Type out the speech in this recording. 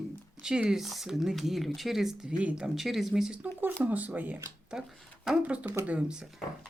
Через неділю, через дві, там, через місяць, ну, у кожного своє. Так? А ми просто подивимося.